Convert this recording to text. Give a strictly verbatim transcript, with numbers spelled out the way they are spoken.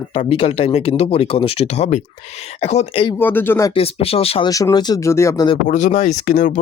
বিকাল টাইমে কিন্তু পরীক্ষা অনুষ্ঠিত হবে। এখন এই পদের জন্য একটা স্পেশাল সাজেশন রয়েছে, যদি আপনাদের প্রয়োজন হয় স্ক্রিনের উপর।